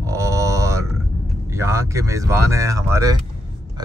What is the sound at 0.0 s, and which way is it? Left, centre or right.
Grunt, centre.